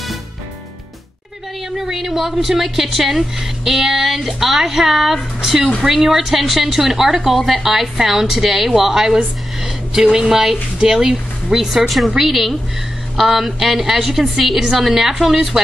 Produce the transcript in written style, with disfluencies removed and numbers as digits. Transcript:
Everybody, I'm Noreen and welcome to my kitchen. And I have to bring your attention to an article that I found today while I was doing my daily research and reading. And as you can see, it is on the Natural News.